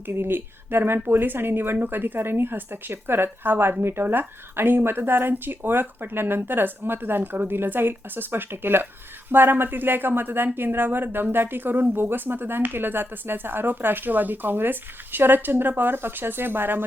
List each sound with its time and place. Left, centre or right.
0.2 s a woman's voice: right